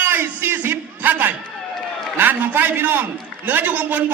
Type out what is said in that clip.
140 ผ่านไป ลานบั้งไฟพี่น้อง เหลืออยู่ข้างบน